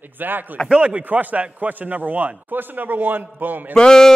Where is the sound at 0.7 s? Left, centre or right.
Right.